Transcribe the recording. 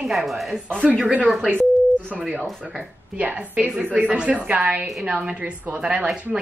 I was. So you're gonna replace with somebody else? Okay. Yes. Basically, there's this guy in elementary school that I liked from